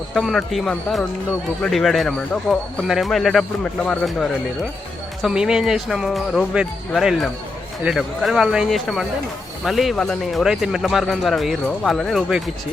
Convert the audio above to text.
మొత్తం ఉన్న టీం అంతా రెండు గ్రూప్లో డివైడ్ అయినామంటే కొందరేమో వెళ్ళేటప్పుడు మెట్ల మార్గం ద్వారా వెళ్ళారు. సో మేమేం చేసినాము, రోప్వే ద్వారా వెళ్ళినాము వెళ్ళేటప్పుడు. కానీ వాళ్ళని ఏం చేసినామంటే మళ్ళీ వాళ్ళని ఎవరైతే మెట్ల మార్గం ద్వారా వేయరో వాళ్ళని రోప్వే ఎక్కించి.